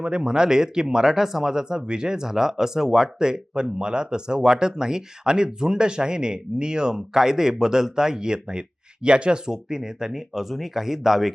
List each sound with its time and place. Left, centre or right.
0.0 s speech: right